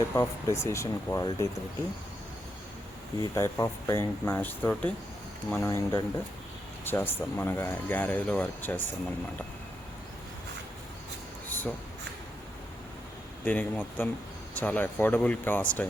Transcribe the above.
Type of precision quality తోటి, ఈ type of paint match తోటి మనం ఏంటంటే చేస్తాం, మన గ్యారేజ్లో వర్క్ చేస్తాం అన్నమాట. సో దీనికి మొత్తం చాలా అఫోర్డబుల్ కాస్ట్.